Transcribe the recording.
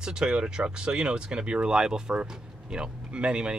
It's a Toyota truck, so you know it's going to be reliable for, you know, many, many